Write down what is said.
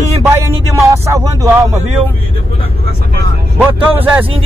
Baianinho de Mauá salvando alma, viu? Botou o Zezinho de